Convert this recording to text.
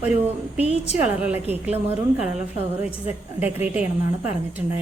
ഒരു പീച്ച് കളറുള്ള കേക്കിൽ മെറൂൺ കളറുള്ള ഫ്ലവർ വെച്ച് ഡെക്കറേറ്റ് ചെയ്യണമെന്നാണ് പറഞ്ഞിട്ടുണ്ടായിരുന്നത്.